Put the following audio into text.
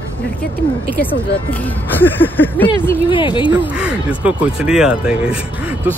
लड़कियां इतनी मोटी कैसे हो जाती है? मैं ऐसी क्यों रह गई हूँ? इसको कुछ नहीं आता है गाइस। तो।